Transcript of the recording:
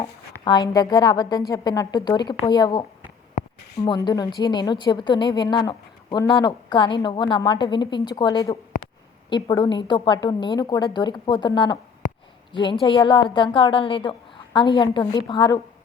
ఆయన దగ్గర అబద్ధం చెప్పినట్టు దొరికిపోయావు. ముందు నుంచి నేను చెబుతూనే ఉన్నాను, కానీ నువ్వు నా మాట వినిపించుకోలేదు. ఇప్పుడు నీతో పాటు నేను కూడా దొరికిపోతున్నాను. ఏం చెయ్యాలో అర్థం కావడం లేదు అని అంటుంది పారు.